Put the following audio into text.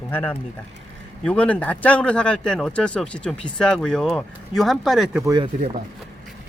하나입니다. 요거는 낱장으로 사갈 땐 어쩔 수 없이 좀 비싸고요. 요 한 팔레트 보여드려봐.